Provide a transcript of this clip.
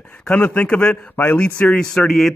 Come to think of it, my Elite Series 38